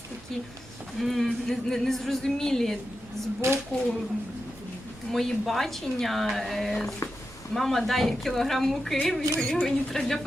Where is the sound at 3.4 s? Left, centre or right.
Right.